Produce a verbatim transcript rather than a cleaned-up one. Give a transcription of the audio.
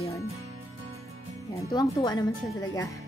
Yan, tuwang-tuwa naman sila talaga.